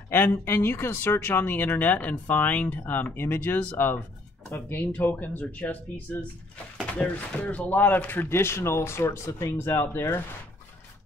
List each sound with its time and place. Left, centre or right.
0.1 s speech: left
7.0 s speech: centre; by 10.2 s left